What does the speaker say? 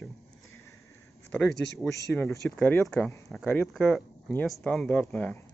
Во-вторых, здесь очень сильно люфтит каретка, а каретка нестандартная.